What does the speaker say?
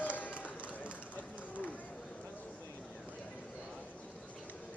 Edmund Ruth, Pennsylvania, 5.